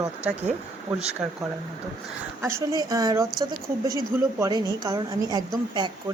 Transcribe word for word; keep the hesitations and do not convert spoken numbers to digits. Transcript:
রথটাকে পরিষ্কার করার মতো। আসলে রথটাতে খুব বেশি ধুলো পড়েনি, কারণ আমি একদম প্যাক করে।